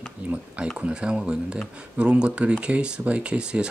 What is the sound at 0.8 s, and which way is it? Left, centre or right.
Speech, centre.